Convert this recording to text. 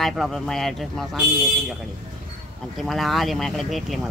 काय प्रॉब्लेम आहे, ॲड्रेस मला सांग, मी येतो तुझ्याकडे. आणि ते मला आले, माझ्याकडे भेटले मला.